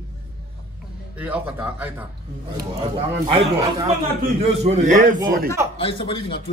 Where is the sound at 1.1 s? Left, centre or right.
Centre.